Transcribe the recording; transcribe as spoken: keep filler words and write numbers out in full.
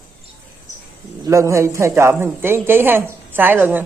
Lưng thì hơi trộm hơi tí chí ha, sai lưng.